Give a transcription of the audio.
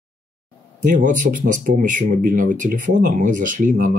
И вот, собственно, с помощью мобильного телефона мы зашли на